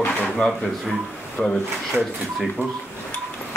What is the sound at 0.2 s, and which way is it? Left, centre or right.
Drawer open or close, centre.